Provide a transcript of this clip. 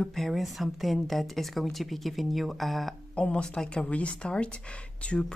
Preparing something that is going to be giving you almost like a restart to.